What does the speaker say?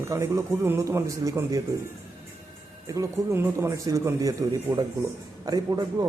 কারণ এগুলো খুবই উন্নত মানের সিলিকন দিয়ে তৈরি। এগুলো খুবই উন্নত মানের সিলিকন দিয়ে তৈরি প্রোডাক্টগুলো। আর এই প্রোডাক্টগুলো।